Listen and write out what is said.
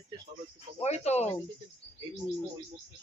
ওই তো।